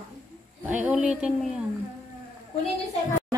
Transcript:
Ay, ulitin mo yan. Kunin niyo sa